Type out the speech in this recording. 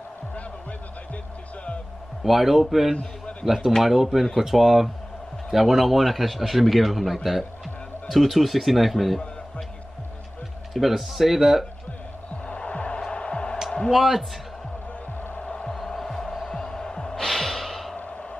Wide open. Left him wide open. Courtois. That one-on-one, I shouldn't be giving him like that. 2-2, 69th minute. You better say that. What?